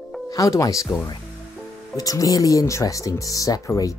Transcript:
How do I score it? It's really interesting to separate